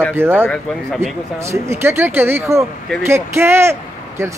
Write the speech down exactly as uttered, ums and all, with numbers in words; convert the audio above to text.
Piedad. Gracias, buenos amigos. ¿Y, sí, ¿y qué cree que dijo? ¿Qué dijo? ¿Que qué? Que el